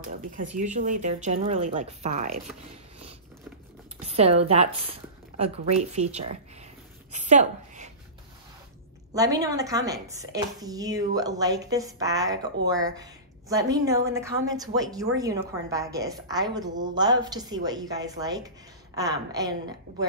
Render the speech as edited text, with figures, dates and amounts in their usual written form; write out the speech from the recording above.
Because usually they're generally like 5. So that's a great feature. So let me know in the comments if you like this bag, or let me know in the comments what your unicorn bag is. I would love to see what you guys like and